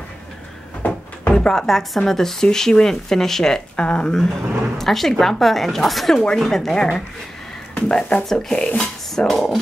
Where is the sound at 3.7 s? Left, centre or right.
Left.